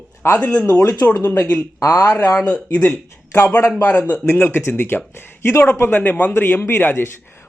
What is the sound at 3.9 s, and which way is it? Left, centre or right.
Speech, left.